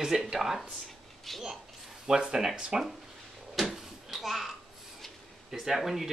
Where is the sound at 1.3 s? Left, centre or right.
Centre.